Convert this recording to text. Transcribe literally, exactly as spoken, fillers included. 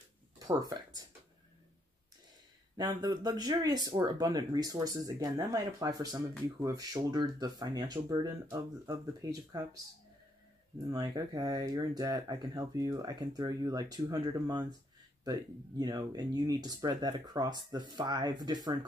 Perfect. Now, the luxurious or abundant resources, again, that might apply for some of you who have shouldered the financial burden of, of the Page of Cups. And like, okay, you're in debt. I can help you. I can throw you like two hundred a month, but, you know, and you need to spread that across the five different